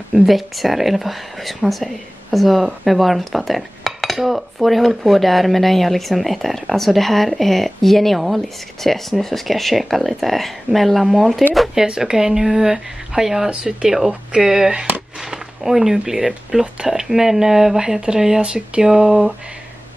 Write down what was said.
Växer, eller vad, hur ska man säga? Alltså med varmt vatten. Så får det hålla på där medan jag liksom äter. Alltså det här är genialiskt. Så yes, nu så ska jag käka lite mellanmål typ. Yes, okej, nu har jag suttit och oj, nu blir det blått här. Men vad heter det? Jag har suttit och